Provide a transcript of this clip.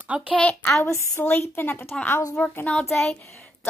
Okay, I was sleeping at the time. I was working all day.